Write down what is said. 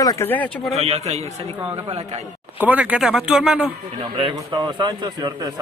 La calle has hecho por ahí? Yo salí con ahora para la calle. ¿Cómo te llamas tú, hermano? Mi nombre es Gustavo Sánchez, soy artesano.